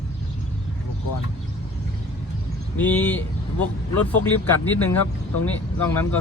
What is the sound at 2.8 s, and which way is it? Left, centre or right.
Speech, centre.